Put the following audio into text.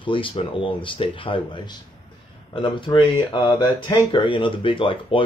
Policemen along the state highways. Number three, that tanker, you know, the big like oil